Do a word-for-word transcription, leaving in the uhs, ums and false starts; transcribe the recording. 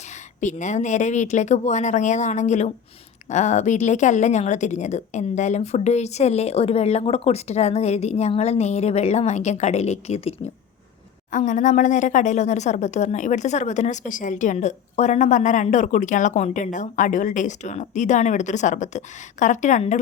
പിന്നെ നേരെ വീട്ടിലേക്ക് പോകാൻ ഇറങ്ങിയതാണെങ്കിലും വീട്ടിലേക്കല്ല ഞങ്ങൾ തിരിഞ്ഞത്. എന്തായാലും ഫുഡ് കഴിച്ചല്ലേ, ഒരു വെള്ളം കൂടെ കുടിച്ചിട്ട് വരാമെന്ന് കരുതി ഞങ്ങൾ നേരെ വെള്ളം വാങ്ങിക്കാൻ കടയിലേക്ക് തിരിഞ്ഞു. അങ്ങനെ നമ്മൾ നേരെ കടയിൽ വന്നൊരു സർബത്ത് പറഞ്ഞു. ഇവിടുത്തെ സർബത്തിനൊരു സ്പെഷ്യാലിറ്റി ഉണ്ട്. ഒരെണ്ണം പറഞ്ഞാൽ രണ്ട് പേർക്ക് കുടിക്കാനുള്ള ക്വാണ്ടിറ്റി ഉണ്ടാവും, അടിപൊളി ടേസ്റ്റ് വേണം. ഇതാണ് ഇവിടുത്തെ ഒരു സർബത്ത്. കറക്റ്റ് രണ്ട്.